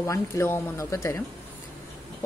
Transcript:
1 kilo ohm എന്നൊക്കെ തരും.